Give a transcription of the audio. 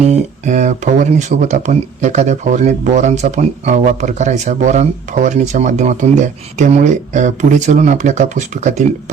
आणि फवारणीसोबत आपण एखाद्या फवारणीत बोरांचा पण वापर करायचा. बोरान फवारणीच्या माध्यमातून द्या, त्यामुळे पुढे चालून आपल्या कापूस पिकातील.